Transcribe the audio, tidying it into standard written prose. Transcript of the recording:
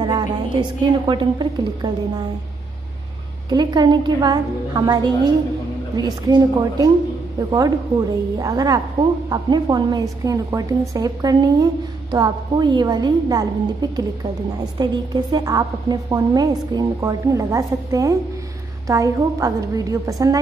आ रहा है तो स्क्रीन रिकॉर्डिंग पर क्लिक कर देना है। क्लिक करने के बाद हमारी ये screen recording record हो रही है। अगर आपको अपने फ़ोन में screen recording save करनी है तो आपको ये वाली लाल बिंदी पे क्लिक कर देना है। इस तरीके से आप अपने फ़ोन में स्क्रीन रिकॉर्डिंग लगा सकते हैं। तो I hope अगर वीडियो पसंद आई।